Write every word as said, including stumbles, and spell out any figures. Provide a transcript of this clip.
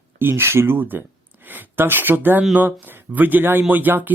інші люди. Та щоденно виділяймо якість.